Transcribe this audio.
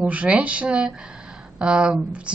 У женщины в